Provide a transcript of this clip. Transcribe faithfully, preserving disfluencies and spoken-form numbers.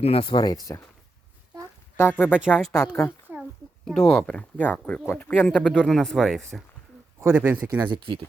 Насварився. Так. Так, вибачаєш, татка? Добре, дякую, котику. Я на тебе дурно насварився. Ходи, подивимося, які у нас є квіточки.